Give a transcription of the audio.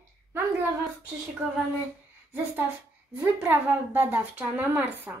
Mam dla Was przyszykowany zestaw Wyprawa badawcza na Marsa.